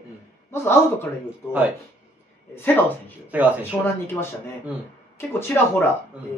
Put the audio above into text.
まずアウトから言うと、はい、瀬川選手。瀬川選手。湘南に行きましたね。結構ちらほら、